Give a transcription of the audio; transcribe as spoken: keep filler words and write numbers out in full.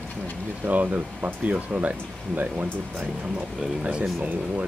Mm, this all the puppy also like like want to like come out. I said Very nice. no.